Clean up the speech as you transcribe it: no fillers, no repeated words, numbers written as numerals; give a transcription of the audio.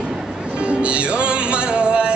You're my life.